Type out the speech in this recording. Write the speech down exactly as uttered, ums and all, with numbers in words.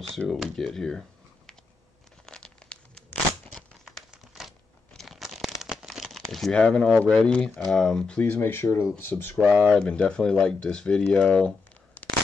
We'll see what we get here. If you haven't already, um, please make sure to subscribe and definitely like this video.